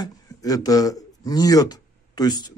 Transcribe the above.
Это нет. То есть.